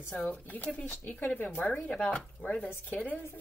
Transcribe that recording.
So you could have been worried about where this kid is.